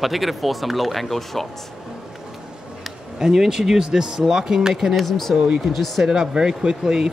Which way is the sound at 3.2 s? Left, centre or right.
Centre.